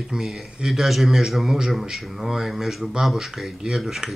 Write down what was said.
детьми, и даже между мужем и женой, между бабушкой и дедушкой.